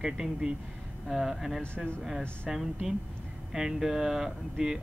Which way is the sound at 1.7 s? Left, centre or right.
Left.